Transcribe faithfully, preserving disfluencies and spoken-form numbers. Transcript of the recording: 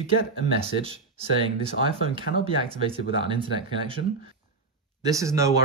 You get a message saying this iPhone cannot be activated without an internet connection. This is no worry.